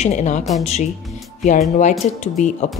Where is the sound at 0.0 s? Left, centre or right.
Left.